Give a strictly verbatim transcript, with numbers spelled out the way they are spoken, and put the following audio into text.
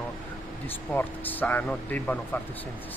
Di sport sano debbano farti